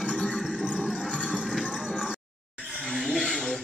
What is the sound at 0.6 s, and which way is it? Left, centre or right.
Music, right.